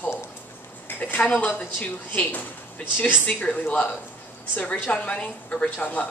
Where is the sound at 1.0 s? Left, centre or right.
Left.